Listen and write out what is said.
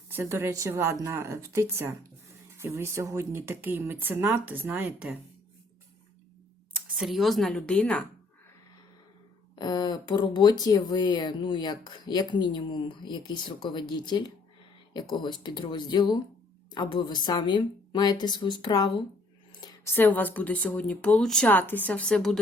Це, до речі, владна птиця. І ви сьогодні такий меценат, знаєте, серйозна людина. По роботі ви, ну, як мінімум, якийсь руководитель якогось підрозділу, або ви самі маєте свою справу. Все у вас буде сьогодні получатися, все буде.